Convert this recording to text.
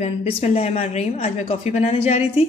बिस्मिल्लाहिर्रहमानिर्रहीम। आज मैं कॉफ़ी बनाने जा रही थी।